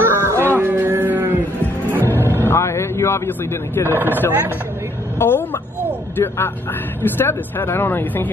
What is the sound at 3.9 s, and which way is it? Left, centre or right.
Speech, right.